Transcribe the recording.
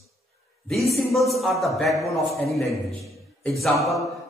These symbols are the backbone of any language. Example,